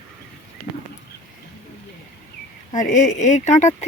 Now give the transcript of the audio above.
আর এই কাঁটার।